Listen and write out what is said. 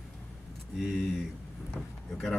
E eu quero